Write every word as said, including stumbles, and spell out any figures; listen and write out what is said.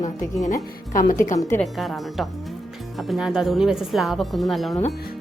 അതിനകത്തേക്ക് ഇങ്ങനെ കമത്തി കമത്തി വെക്കാറാണ് കേട്ടോ. അപ്പം ഞാൻ ദാ തുണി വെച്ച സ്ലാബൊക്കെ ഒന്ന് നല്ലോണം ഒന്ന്.